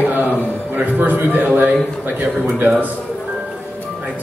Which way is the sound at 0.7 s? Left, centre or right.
Right.